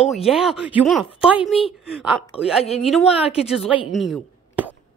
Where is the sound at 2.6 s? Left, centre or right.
Left.